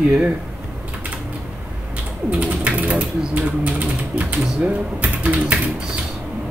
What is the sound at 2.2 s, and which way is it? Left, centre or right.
Pigeon, right.